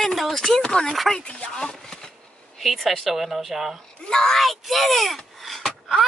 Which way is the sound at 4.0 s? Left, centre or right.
Centre.